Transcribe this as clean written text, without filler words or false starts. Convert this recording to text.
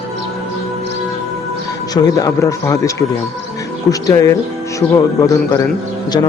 শহীদ Abrar Fahad stadium Kushtia এর শুভ উদ্বোধন করেন জনাব।